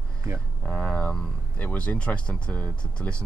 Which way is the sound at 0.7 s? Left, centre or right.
Centre.